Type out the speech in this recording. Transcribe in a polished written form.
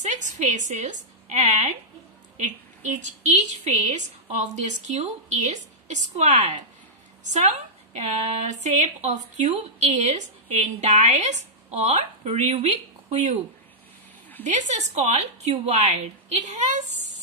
Six faces and each face of this cube is square. Some shape of cube is in dice or Rubik cube. This is called cuboid. It has